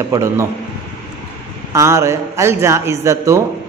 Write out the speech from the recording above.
പ്പെടുന്നു. 6. അൽ ജായിസത്തു.